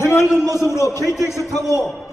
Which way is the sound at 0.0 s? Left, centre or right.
Left.